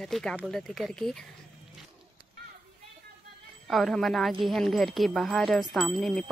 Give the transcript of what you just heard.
का बोलत हे करके। और हमन आ गे हन घर के बाहर और सामने में।